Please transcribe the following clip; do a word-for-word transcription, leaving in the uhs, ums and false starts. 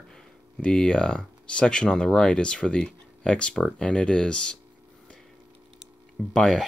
The uh, section on the right is for the expert, and it is by a